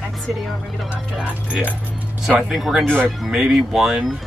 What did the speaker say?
Next video, or maybe the one after that. Yeah. So I think we're going to do like maybe one.